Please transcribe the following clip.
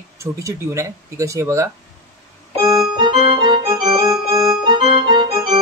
छोटीशी ट्यून आहे, ती कशी आहे बघा.